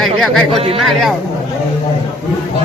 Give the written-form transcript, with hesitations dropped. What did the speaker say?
ใกล้แล้วใกล้เขาสิมาแล้ว